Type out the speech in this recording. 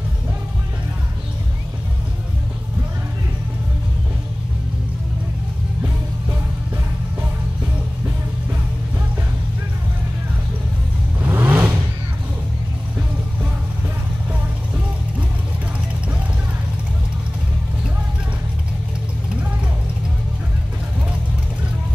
(no speech)